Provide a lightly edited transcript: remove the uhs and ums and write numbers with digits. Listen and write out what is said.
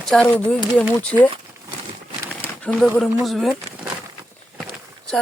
চারোদিক দিয়ে মুছে সুন্দর করে মুছবেন।